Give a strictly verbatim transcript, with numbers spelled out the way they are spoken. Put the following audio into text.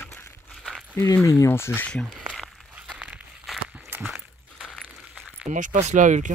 Il est mignon ce chien. Moi je passe là, Hulk.